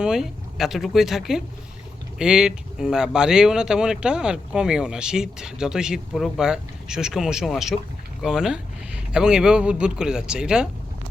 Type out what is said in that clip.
সময় এতটুকুই থাকে, এর বাড়েও না তেমন একটা আর কমেও না। শীত যতই শীত পড়ুক বা শুষ্ক মৌসুম আসুক কমে না, এবং এভাবে বুদবুদ করে যাচ্ছে। এটা।